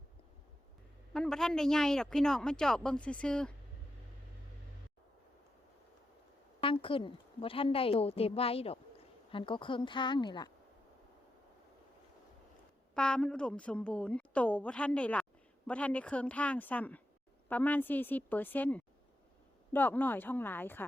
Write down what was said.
มันบ่ทันได้ใหญ่ดอกพี่น้องมาจอบเบิ่งซื่อๆทางขึ้นบ่ทันได้โตเต็มวัยดอก หันก็เครื่องทางนี่ล่ะ ป่ามันอุดมสมบูรณ์ โตบ่ทันได้หลักบ่ทันได้เครื่องทางซ้ำประมาณ40%ดอกน้อยท้องหลายค่ะ